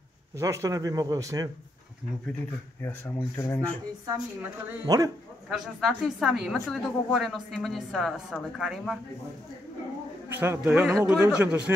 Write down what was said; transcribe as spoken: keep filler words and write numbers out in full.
Zašto ne bi mogao da snimim? Nju pitajte, ja samo intervenišem. Znate i sami, imate li... Molim? Kažem, znate i sami, imate li dogovoreno snimanje sa, sa lekarima? Šta, da ja ne mogu da uđem da snimam?